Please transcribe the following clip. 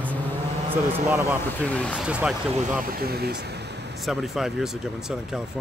So there's a lot of opportunities, just like there was opportunities 75 years ago in Southern California.